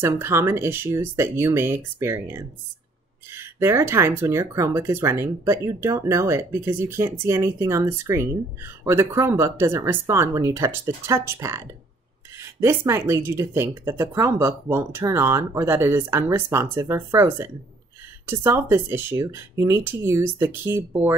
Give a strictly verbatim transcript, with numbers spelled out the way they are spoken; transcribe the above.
Some common issues that you may experience. There are times when your Chromebook is running, but you don't know it because you can't see anything on the screen, or the Chromebook doesn't respond when you touch the touchpad. This might lead you to think that the Chromebook won't turn on or that it is unresponsive or frozen. To solve this issue, you need to use the keyboard.